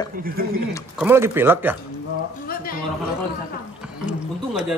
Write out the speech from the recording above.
Kamu lagi pilek ya? Tenggorokan aku lagi sakit. Untung nggak jadi.